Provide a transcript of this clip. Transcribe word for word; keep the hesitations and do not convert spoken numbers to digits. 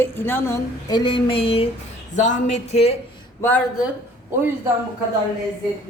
İnanın el emeği, zahmeti vardır. O yüzden bu kadar lezzetli.